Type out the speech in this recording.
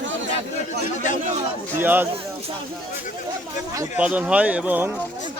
পেঁয়াজ উৎপাদন হয় এবং।